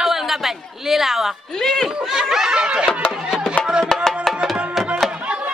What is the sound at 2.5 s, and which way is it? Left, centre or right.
Music, right.